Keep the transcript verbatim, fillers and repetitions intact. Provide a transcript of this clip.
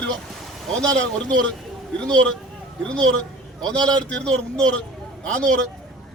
രൂപ. പതിനാല് ഒരുന്നൂറ്, ഇരുന്നൂറ്, ഇരുന്നൂറ്, പതിനാലായിരത്തി ഇരുന്നൂറ്, മുന്നൂറ്, നാനൂറ്.